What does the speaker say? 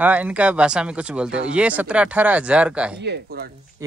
हाँ, इनका भाषा में कुछ बोलते हैं। ये 17-18 हजार का है। ये।